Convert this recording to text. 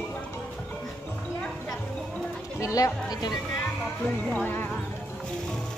ກິນແລ້ວ ນີ້ຈະລຸຍ.